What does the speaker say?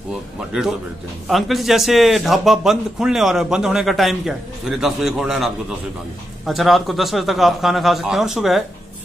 वो 150 बेचते हैं। अंकल जी, जैसे ढाबा बंद खुलने और बंद होने का टाइम क्या है? सवेरे 10 बजे खोलना है, रात को 10 बजे बंद। अच्छा, रात को 10 बजे तक आप खाना खा सकते हैं और सुबह?